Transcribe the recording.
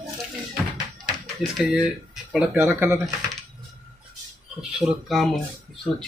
इसका ये बड़ा प्यारा कलर है, खूबसूरत काम हो, खूबसूरत।